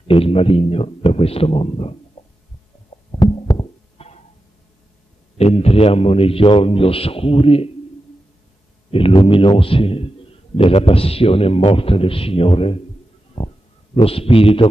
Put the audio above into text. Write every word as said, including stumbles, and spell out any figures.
E il maligno da questo mondo. Entriamo nei giorni oscuri e luminosi della passione e morte del Signore. Lo Spirito